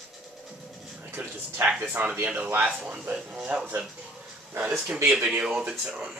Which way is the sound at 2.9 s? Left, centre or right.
Centre.